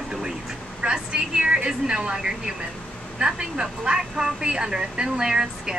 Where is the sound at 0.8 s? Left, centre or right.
Right.